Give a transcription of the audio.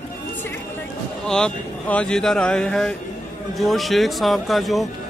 आप आज इधर आए हैं, जो शेख साहब का जो।